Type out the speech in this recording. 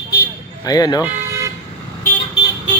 Ayun, no?